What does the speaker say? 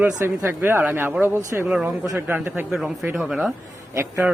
সেমই থাকবে। আর আমি আবারও বলছি, এগুলো রং কষের গ্যারান্টি থাকবে, রং ফেড হবে না। একটা।